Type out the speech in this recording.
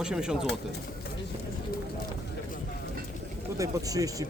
80 zł. Tutaj po 30.